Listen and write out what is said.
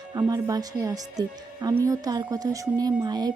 আমার বাসায় আসতে। আমিও তার কথা শুনে মায়ায়।